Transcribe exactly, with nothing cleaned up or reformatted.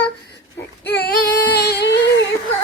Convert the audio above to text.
Three, four.